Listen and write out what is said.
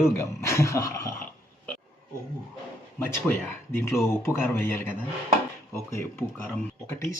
Gum. ఓ మర్చిపోయా, దీంట్లో ఉప్పు కారం వేయాలి కదా. ఓకే, ఉప్పు కారం 1.